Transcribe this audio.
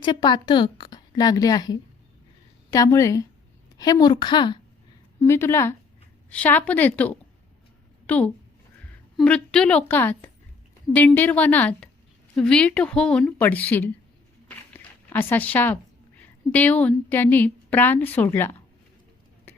पातक लागले आहे. त्यामुळे हे मूर्खा, मी तुला शाप देतो, तू मृत्यूलोकात दिंडीरवनात वीट होऊन पडशील. असा शाप देऊन त्यांनी प्राण सोडला.